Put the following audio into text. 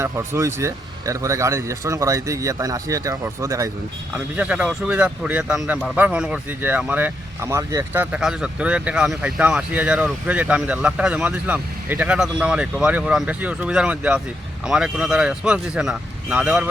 খরচ হয়েছে। এরপরে গাড়ি রেজিস্ট্রেশন করাইতে গিয়ে তাই 80,000 টাকা খরচ দেখাইছেন। আমি বিশেষ একটা অসুবিধা পড়িয়ে তার বারবার ফোন করছি যে আমার যে এক্সট্রা টাকা যে 70,000 টাকা আমি পাইতাম 80,000-এর উপরে যেটা আমি 1.5 লাখ টাকা জমা দিছিলাম, এই টাকাটা তোমরা আমার রিকভারি করো, আমি বেশি অসুবিধার মধ্যে আছি। আমার কোনো তারা রেসপন্স দিছে না। না দেওয়ার।